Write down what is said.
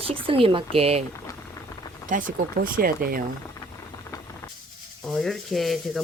식성에 맞게 다시 꼭 보셔야 돼요. 이렇게 제가.